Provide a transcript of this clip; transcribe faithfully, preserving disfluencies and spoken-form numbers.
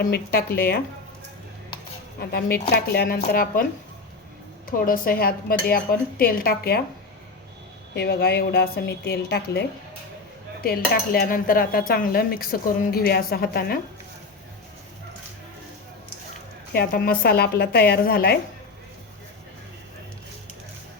मीठ टाकले या. आता मीठ टाकल्यानंतर आपण थोडंसं ह्यामध्ये आपण तेल टाकूया. हे बघा, एवढं असं मी तेल टाकले. तेल टाकल्यानंतर आता चांगलं मिक्स करून घेऊया असं हातानं. हे आता मसाला आपला तयार झाला आहे.